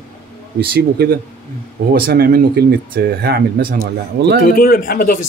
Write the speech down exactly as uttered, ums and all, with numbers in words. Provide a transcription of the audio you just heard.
ويسيبه كده وهو سامع منه كلمة آه، هعمل مثلا ولا والله. كنت بتقول لمحمد هو في.